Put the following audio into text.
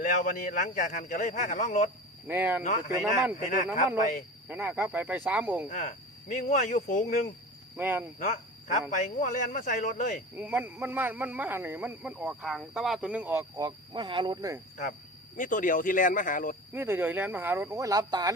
แล้ววันนี้หลังจากหันก็เลยพากันล่องรถ แม่น เนาะ ไปเติมน้ำมัน ไปเติมน้ำมันรถ ให้นาครับไปสามองค์ มีงัวอยู่ฝูงหนึ่ง แม่น เนาะ ขับไปงัวแล่นมาใส่รถเลย มันมานี่ มันออกข้าง แต่ว่าตัวหนึ่งออกมาหารถเลย ครับ มีตัวเดียวที่แล่นมาหารถ มีตัวเดียวแล่นมาหารถ โอ้ย หลับตา